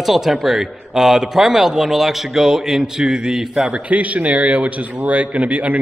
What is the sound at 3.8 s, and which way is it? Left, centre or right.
A man's voice, right.